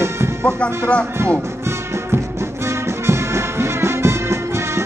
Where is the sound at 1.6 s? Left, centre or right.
Right.